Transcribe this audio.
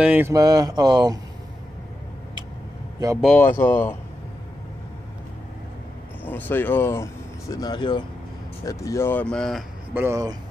Things, man. Y'all boys, I want to say, sitting out here at the yard, man. But